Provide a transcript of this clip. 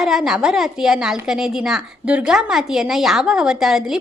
ನವರಾತ್ರಿಯ ನಾಲ್ಕನೇ ದಿನ ದುರ್ಗಾ ಮಾತೆಯನ್ನು ಯಾವ ಅವತಾರದಲ್ಲಿ